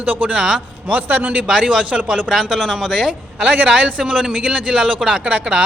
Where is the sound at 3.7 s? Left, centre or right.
Right.